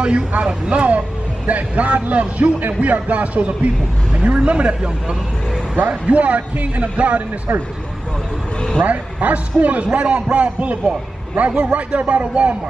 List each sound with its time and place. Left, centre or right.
0.4 s a man's voice: right
4.1 s speech: right
5.9 s a man's voice: right
8.8 s a man's voice: right